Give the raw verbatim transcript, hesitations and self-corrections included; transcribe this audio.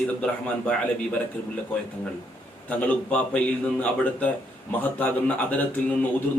അബ്ദുറഹ്മാൻ ബാഅലവി വരക്കൽ മുല്ലക്കോയ തങ്ങൾ. തങ്ങൾ ഉപ്പാപ്പയിൽ നിന്ന്, അവിടുത്തെ മഹത്താകുന്ന അധരത്തിൽ നിന്ന് ഉതിർന്നു.